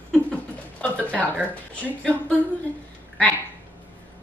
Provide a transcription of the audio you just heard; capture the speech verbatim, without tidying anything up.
Of the powder. Shake your booty. All right.